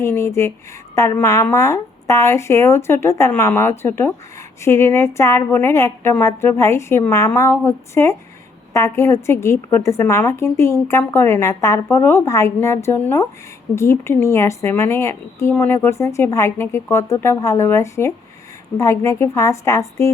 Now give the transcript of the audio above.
যে তার মামা, সেও ছোট, তার মামাও ছোট। শিরিনের চার বোনের একটা মাত্র ভাই, সে মামাও হচ্ছে তাকে হচ্ছে গিফট করতেছে। মামা কিন্তু ইনকাম করে না, তারপরও ভাগনার জন্য গিফট নিয়ে আসছে। মানে কি মনে করছেন সে ভাগনাকে কতটা ভালোবাসে। ভাগনাকে ফার্স্ট আজকেই।